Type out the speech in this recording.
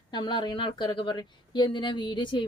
നമ്മളറിയുന്ന ആൾക്കാരൊക്കെ പറയും, ഈ എന്തിനാ വീഡിയോ.